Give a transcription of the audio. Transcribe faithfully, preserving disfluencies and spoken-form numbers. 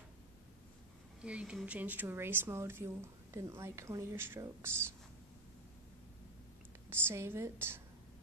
Here you can change to erase mode if you didn't like one of your strokes. Save it.